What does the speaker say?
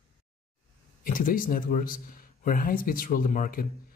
In today's networks, where high speeds rule the market,